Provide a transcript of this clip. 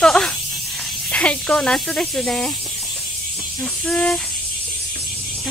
高。最高、夏ですね。夏。